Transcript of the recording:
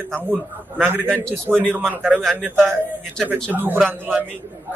थांबून नागरिकांची सोय निर्माण करावी, अन्यथा याच्यापेक्षा बी उग्र आंदोलन आम्ही.